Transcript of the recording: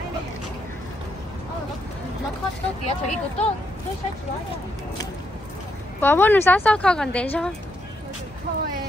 Có muốn nó sao sao khó còn để cho.